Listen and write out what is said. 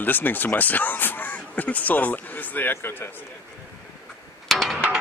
Listening to myself. It's sort of This is the echo test.